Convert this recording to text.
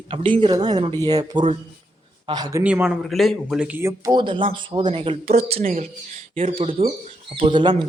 அப்படிங்கிறது தான் இதனுடைய பொருள். ஆக கண்ணியமானவர்களே, உங்களுக்கு எப்போதெல்லாம் சோதனைகள் பிரச்சனைகள் ஏற்படுதோ அப்போதெல்லாம் இந்த